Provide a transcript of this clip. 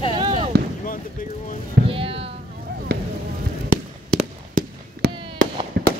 No. You want the bigger one? Yeah, I want the bigger one. Yay!